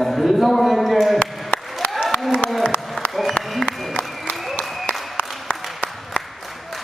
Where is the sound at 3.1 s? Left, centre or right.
Centre.